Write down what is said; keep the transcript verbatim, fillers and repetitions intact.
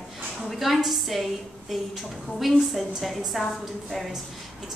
We'll be going to see the Tropical Wing Centre in Southwood and Ferris. It's